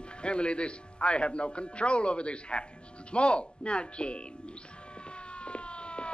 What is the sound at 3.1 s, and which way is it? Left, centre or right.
Speech, left.